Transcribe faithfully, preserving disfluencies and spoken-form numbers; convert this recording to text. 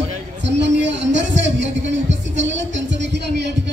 सन्माननीय अंधारे साहेब या ठिकाणी उपस्थित झालेले आहेत. त्यांचं देखील आम्ही या ठिकाणी.